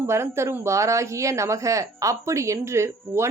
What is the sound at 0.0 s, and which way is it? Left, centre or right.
Speech, right.